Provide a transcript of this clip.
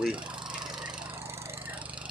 Wi.